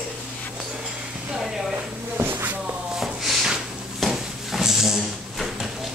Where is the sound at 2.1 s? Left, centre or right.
Right.